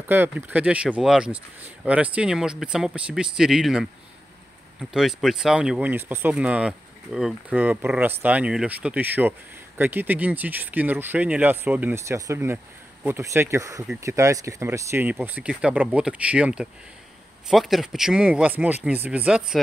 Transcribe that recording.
Такая неподходящая влажность. Растение может быть само по себе стерильным, то есть пыльца у него не способна к прорастанию или что-то еще. Какие-то генетические нарушения или особенности, особенно вот у всяких китайских там растений, после каких-то обработок чем-то. Факторов, почему у вас может не завязаться,